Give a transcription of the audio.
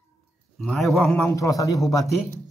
Mas eu vou arrumar um troço ali, vou bater.